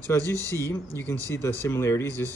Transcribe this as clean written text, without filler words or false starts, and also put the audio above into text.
So as you see, you can see the similarities. This